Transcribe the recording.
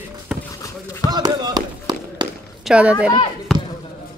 14-13।